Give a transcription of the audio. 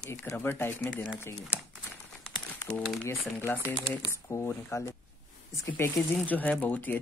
एक rubber type में देना चाहिए था। तो ये सनग्लासेज है, इसको निकाल ले। इसकी पैकेजिंग जो है बहुत ही